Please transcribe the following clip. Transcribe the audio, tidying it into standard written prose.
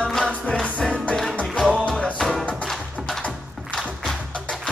Más presente en mi corazón.